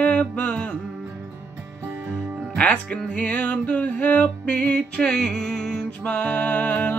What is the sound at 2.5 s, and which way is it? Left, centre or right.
Music, centre.